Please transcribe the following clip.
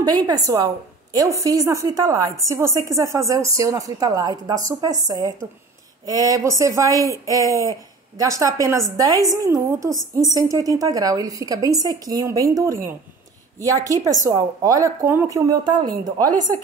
Bem, pessoal, eu fiz na Frita Light. Se você quiser fazer o seu na Frita Light, dá super certo. Você vai gastar apenas 10 minutos em 180 graus. Ele fica bem sequinho, bem durinho. E aqui, pessoal, olha como que o meu tá lindo. Olha isso aqui.